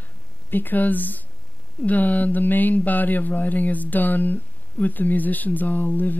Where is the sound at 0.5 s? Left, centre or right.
Left.